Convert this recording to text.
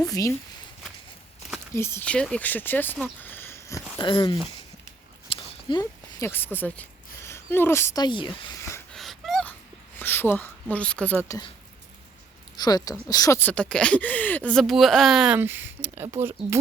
Він, якщо чесно, ну, як сказати, ну, розтає. Ну, що можу сказати? Що це? Що це таке? Забула. Боже,